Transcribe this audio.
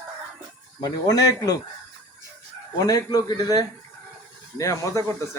মানে অনেক লোক, অনেক লোক এটাতে নিয়ে মজা করতেছে।